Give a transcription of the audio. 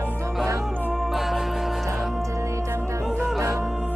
Dum diddly dum dum dum.